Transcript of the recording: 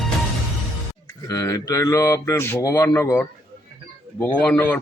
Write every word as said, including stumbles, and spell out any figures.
হ্যাঁ, এটা হলো আপনার ভগবাননগর, ভগবাননগর।